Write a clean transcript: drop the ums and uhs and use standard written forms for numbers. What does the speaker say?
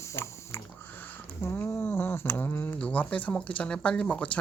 누가 뺏어 먹기 전에 빨리 먹어.